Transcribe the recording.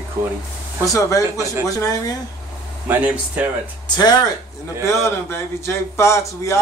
Recording. What's up, baby? What's your name again? My name's Tarot. Tarot in the building, baby. J Fox, we